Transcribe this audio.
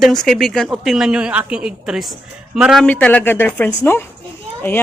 Kaibigan, o tingnan nyo yung aking egg trays. Marami talaga, dear friends, no? Ayan.